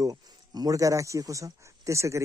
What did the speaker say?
मुर्गा राखिएको छ। त्यसै गरी।